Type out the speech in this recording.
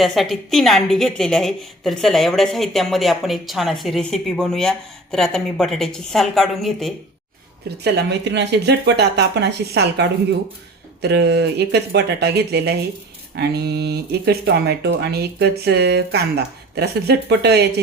त्यासाठी 3 अंडी घेतलेली आहे. तर चला, एवढ्या साहित्यामध्ये आपण एक छान अशी रेसिपी बनवूया. तर आता मी बटाट्याची साल काढून घेते. तर चला मैत्रीण, असे झटपट आता आपण अशी साल काढून घेऊ. तर एकच बटाटा घेतलेला आहे आणि एकच टोमॅटो आणि एकच कांदा. तर असं झटपट याचे.